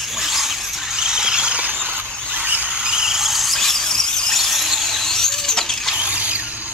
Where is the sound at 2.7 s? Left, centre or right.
Centre.